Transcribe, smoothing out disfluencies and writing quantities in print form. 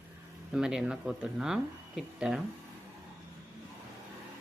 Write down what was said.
இந்த மாதிரி எண்ணெய் கோத்துடலாம் கிட்ட.